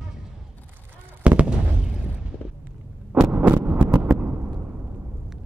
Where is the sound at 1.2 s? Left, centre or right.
Right.